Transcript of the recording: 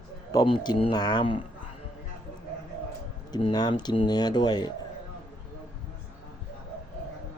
ต้มกินน้ำ กินน้ำกินเนื้อด้วย